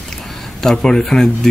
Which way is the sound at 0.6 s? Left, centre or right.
Centre.